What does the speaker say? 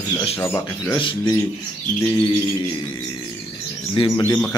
في العش راه باقي في العش، اللي ما.